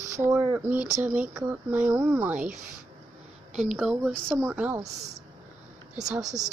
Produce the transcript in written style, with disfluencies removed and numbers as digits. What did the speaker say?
For me to make my own life and go live somewhere else. This house is